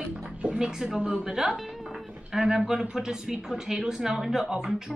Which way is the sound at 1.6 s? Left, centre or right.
Centre.